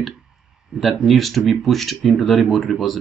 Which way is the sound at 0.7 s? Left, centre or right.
Centre.